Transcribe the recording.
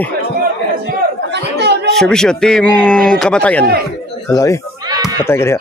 Servisyo Team Kamatayan. Hala eh. Patay ka diha.